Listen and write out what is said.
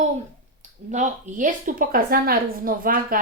No, jest tu pokazana równowaga.